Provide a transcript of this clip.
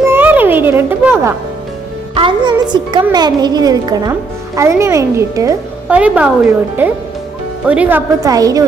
നേരെ വീഡിയോയിലോട്ട് പോകാം. ആദ്യം നമ്മൾ ചിക്കൻ മാരിനേറ്റ് ചെയ്തെടുക്കണം. അതിന് വേണ്ടിയിട്ട് ഒരു ബൗളിലോട്ട് ഒരു കപ്പ് തൈര്.